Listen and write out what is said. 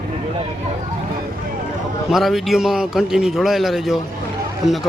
મારા વિડીયોમાં કન્ટિન્યુ જોડાયેલા રહેજો, તમને.